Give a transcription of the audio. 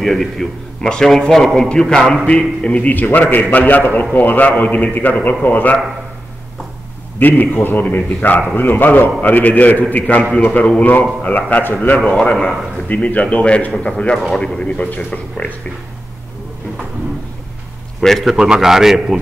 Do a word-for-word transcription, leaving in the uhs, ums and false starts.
Dire di più. Ma se ho un form con più campi e mi dice: guarda che hai sbagliato qualcosa o hai dimenticato qualcosa, dimmi cosa ho dimenticato, così non vado a rivedere tutti i campi uno per uno alla caccia dell'errore, ma dimmi già dove hai riscontrato gli errori, così mi concentro su questi. Questo e poi magari appunto.